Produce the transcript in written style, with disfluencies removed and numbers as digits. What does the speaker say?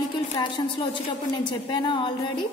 Molecule ఫ్రాక్షన్స్లో వచ్చేటప్పుడు నేను చెప్పాను ఆల్రెడీ.